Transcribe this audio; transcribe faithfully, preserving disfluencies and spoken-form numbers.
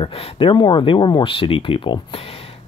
They're more, they were more city people.